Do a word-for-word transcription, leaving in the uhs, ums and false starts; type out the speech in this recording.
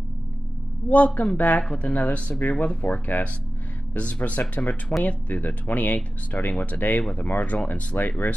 Welcome back with another severe weather forecast. This is for September twentieth through the twenty-eighth, starting with today with a marginal and slight risk.